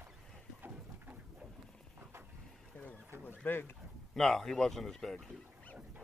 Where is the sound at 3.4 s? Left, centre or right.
Left.